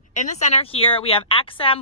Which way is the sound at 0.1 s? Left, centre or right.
Left.